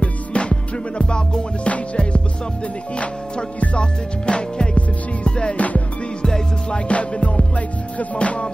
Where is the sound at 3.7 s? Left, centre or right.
Left.